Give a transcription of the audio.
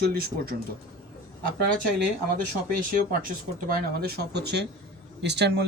40 পর্যন্ত। আপনারা চাইলে আমাদের শপে এসেও পারচেস করতে পারেন। আমাদের শপ হচ্ছে ইস্টার্ন।